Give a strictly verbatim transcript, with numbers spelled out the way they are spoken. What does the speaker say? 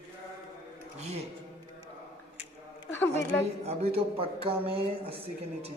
ये अभी लग अभी अभी तो पक्का मैं अस्सी के नीचे।